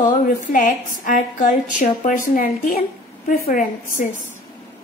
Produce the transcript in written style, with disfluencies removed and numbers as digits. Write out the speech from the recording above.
Reflects our culture, personality and preferences.